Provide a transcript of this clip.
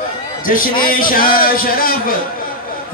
Jashne Shah Sharafat.